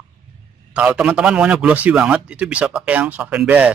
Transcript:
Kalau teman-teman maunya glossy banget, itu bisa pakai yang solvent base.